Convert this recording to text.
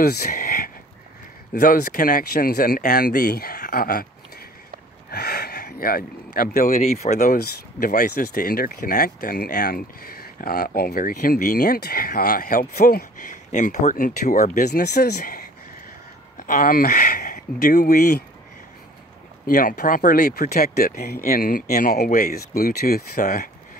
Those connections and the ability for those devices to interconnect and all very convenient, helpful, important to our businesses. Do we properly protect it in all ways? Bluetooth.